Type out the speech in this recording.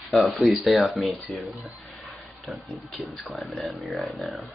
Oh, please stay off me too. Don't need the kittens climbing at me right now.